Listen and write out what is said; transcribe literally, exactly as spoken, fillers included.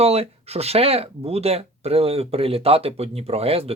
Що ще буде прилітати по Дніпрогес до.